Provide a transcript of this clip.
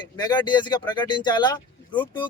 Mega డిఎస్సిగా ప్రకటించాలా. Group 2.